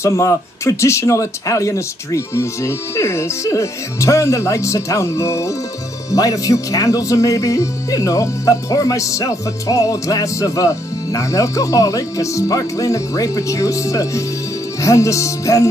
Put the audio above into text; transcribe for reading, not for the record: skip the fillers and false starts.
Some traditional Italian street music. Yes. Turn the lights down low. Light a few candles, maybe. You know, pour myself a tall glass of non-alcoholic, sparkling grape juice, and spend